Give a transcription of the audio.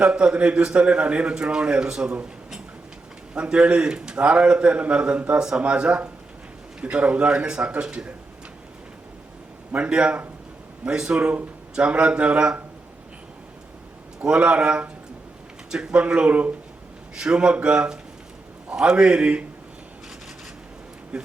10-15 ದಿವಸದಲ್ಲೇ ನಾನೇನು ಚುನಾವಣೆ ಎದುರಿಸೋದು ಅಂತೇಳಿ ಧಾರಾಳತೆಯನ್ನು ಮೆರೆದಂಥ ಸಮಾಜ, ಈ ಥರ ಉದಾಹರಣೆ ಸಾಕಷ್ಟಿದೆ. ಮಂಡ್ಯ, ಮೈಸೂರು, ಚಾಮರಾಜನಗರ, ಕೋಲಾರ, ಚಿಕ್ಕಮಗಳೂರು, ಶಿವಮೊಗ್ಗ, ಹಾವೇರಿ.